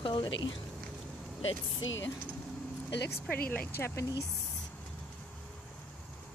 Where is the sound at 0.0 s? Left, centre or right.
Left.